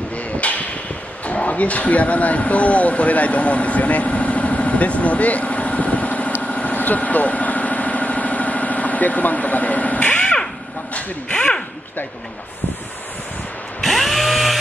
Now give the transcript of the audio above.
で、激しくやらないと取れないと思うんですよね。ですので、ちょっと800万とかでがっつりいきたいと思います。